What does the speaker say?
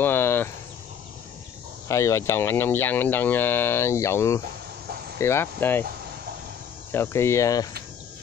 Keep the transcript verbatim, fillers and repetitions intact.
Hai vợ chồng anh nông dân anh đang dọn cây bắp đây. Sau khi.